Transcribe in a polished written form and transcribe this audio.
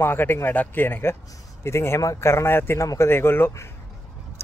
Marketing වැඩක් කියන එක. ඉතින් එහෙම කරන අයත් ඉන්නවා. මොකද ඒගොල්ලෝ.